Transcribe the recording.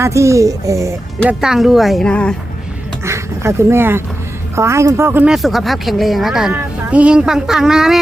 น้าที่ เลือกตั้งด้วยนะคะ อ่ะนะคะคุณแม่ ขอให้คุณพ่อคุณแม่สุขภาพแข็งแรงแล้วกันเฮงๆปังๆนะคะแม่